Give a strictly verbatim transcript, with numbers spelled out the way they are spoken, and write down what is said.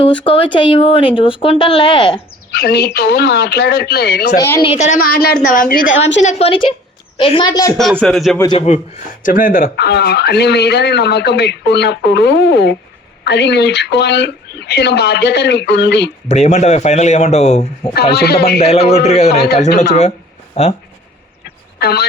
చూసుకోవు చెయ్యవు, నేను చూసుకుంటానులే. నీతో మాట్లాడట్లే నువ్వు. నేను నీతోనే మాట్లాడుతున్నా. వంశీ, వంశీ నాకు ఫోన్ ఇచ్చి ఏది మాట్లాడుతా? సరే సరే చెప్పు చెప్పు చెప్పు నయనతార. ఆ, నీ మీద నేను నమ్మకం పెట్టుకున్నప్పుడు అది నిలుచుకోవాల్సిన బాధ్యత నీకుంది. ఇప్పుడు ఏమంటావు ఫైనల్ ఏమంటావు? కలిసి ఉంటామని డైలాగ్ కొట్టరు కదా, కలిసి ఉండొచ్చుగా ఆ? తమాషా.